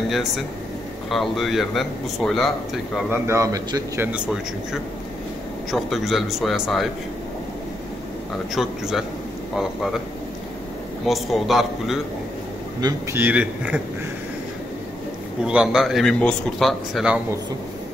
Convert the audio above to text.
Gelsin. Kaldığı yerden bu soyla tekrardan devam edecek. Kendi soyu çünkü. Çok da güzel bir soya sahip. Yani çok güzel balıkları. Moskova Dark Blue'nün piri. Buradan da Emin Bozkurt'a selam olsun.